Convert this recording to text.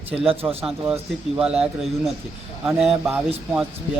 છેલ્લા 6-7 વર્ષથી પીવા લાયક રહ્યું નથી અને 22/5.